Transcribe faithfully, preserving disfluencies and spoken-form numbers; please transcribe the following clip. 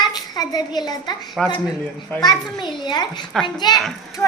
पाच हजार गेला होता. पाच मिलियन. पाच मिलियन म्हणजे.